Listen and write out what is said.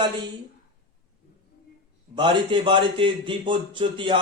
বাড়িতে বাড়িতে দীপজ্যোতি।